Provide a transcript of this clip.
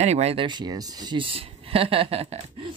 Anyway, there she is. She's...